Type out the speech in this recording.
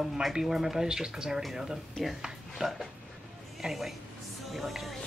Might be one of my bias just because I already know them. Yeah. But anyway, we liked her.